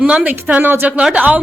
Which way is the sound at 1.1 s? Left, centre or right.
Right.